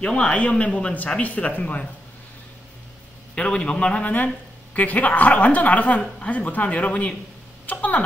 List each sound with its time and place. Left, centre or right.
0.0 s a man's voice: centre
3.3 s a man's voice: centre
4.0 s a woman's voice: left